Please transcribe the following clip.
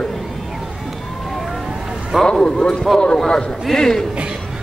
Vakunzwa kuti Pauro ngasva.